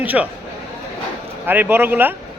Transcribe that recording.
300। আর এই বড়গুলা?